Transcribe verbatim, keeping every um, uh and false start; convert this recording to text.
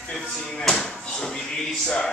fifteen there. So it'll be eighty side.